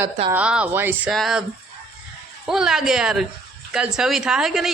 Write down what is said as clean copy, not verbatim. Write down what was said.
હતા. હા ભાઈ સાહેબ, શું લાગે યાર, કાલ છવી થાય કે નહીં?